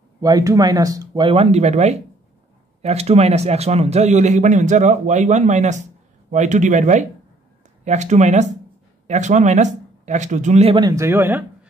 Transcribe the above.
Y two minus y one divide by x two minus x one हुन्छ। यो लेखे पनि हुन्छ र y one minus y two divide by x two minus x one minus x two जुन लेखे पनि हुन्छ यो, होइन।